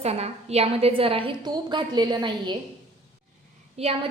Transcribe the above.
असताना यामध्ये जराही तूप घातलेलं नाहीये. यामध्ये.